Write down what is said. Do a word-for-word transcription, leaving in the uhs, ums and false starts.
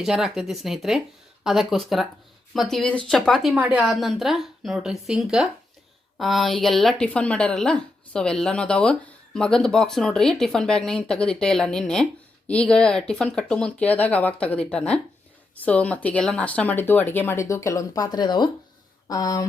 ಬೇಜಾರಾಗ್ತೈತಿ ಸ್ನೇಹಿತರೆ, ಅದಕ್ಕೋಸ್ಕರ. ಮತ್ತು ಇವು ಚಪಾತಿ ಮಾಡಿ ಆದ ನಂತರ ನೋಡ್ರಿ ಸಿಂಕ್ ಈಗೆಲ್ಲ ಟಿಫನ್ ಮಾಡ್ಯಾರಲ್ಲ, ಸೊ ಅವೆಲ್ಲನೂ ಅದಾವು. ಮಗಂದು ಬಾಕ್ಸ್ ನೋಡ್ರಿ, ಟಿಫನ್ ಬ್ಯಾಗ್ನಾಗ ತೆಗೆದಿಟ್ಟೆ ಇಲ್ಲ ನಿನ್ನೆ. ಈಗ ಟಿಫನ್ ಕಟ್ಟು ಮುಂದೆ ಕೇಳಿದಾಗ ಅವಾಗ ತೆಗೆದಿಟ್ಟಾನ. ಸೊ ಮತ್ತು ಈಗೆಲ್ಲ ನಾಷ್ಟ ಮಾಡಿದ್ದು, ಅಡುಗೆ ಮಾಡಿದ್ದು ಕೆಲವೊಂದು ಪಾತ್ರೆ ಅದಾವು.